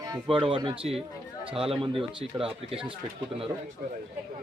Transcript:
37వ ward నుంచి చాలామంది వచ్చి ఇక్కడ అప్లికేషన్స్ పెట్టుకుంటున్నారు.